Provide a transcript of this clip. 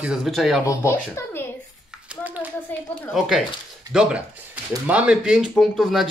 Zazwyczaj albo w boksie. To nie jest. Można to sobie podnosić. Okej, dobra. Mamy 5 punktów na